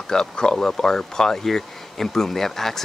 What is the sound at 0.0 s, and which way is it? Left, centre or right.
Speech, centre.